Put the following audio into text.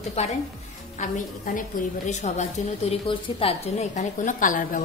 পারেন। আমি এখানে পরিবারের সবার জন্য তৈরি করছি, তার জন্য এখানে কোনো কালার ব্যবহার।